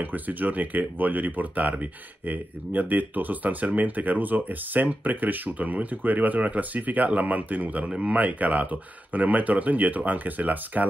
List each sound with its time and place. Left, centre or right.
0.0 s speech: right
7.9 s speech: right